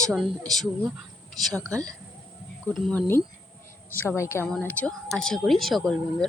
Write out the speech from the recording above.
শুভ সকাল, good morning. সবাই কেমন আছো? আশা করি সকল বন্ধুরা।